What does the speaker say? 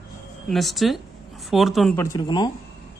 Next fourth one படிச்சிருக்கணும்.